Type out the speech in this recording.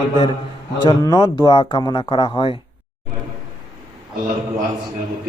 জন্য দোয়া কামনা করা হয়। আল্লাহর কোরআন সিনার মধ্যে।